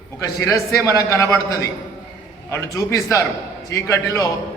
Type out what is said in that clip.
ఒక శిరస్సే మనకు కనబడుతుంది. వాళ్ళు చూపిస్తారు చీకటిలో.